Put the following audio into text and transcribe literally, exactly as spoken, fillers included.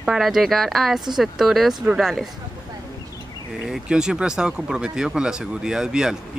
Para llegar a estos sectores rurales. Eh, Kion siempre ha estado comprometido con la seguridad vial.